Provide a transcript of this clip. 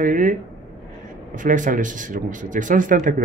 Flex analysis 이런 거 즉, sustain.